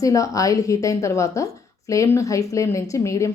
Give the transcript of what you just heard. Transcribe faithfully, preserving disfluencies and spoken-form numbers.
ఇలా oil heat అయిన తర్వాత ఫ్లేమ్ను హై ఫ్లేమ్ నుంచి మీడియం.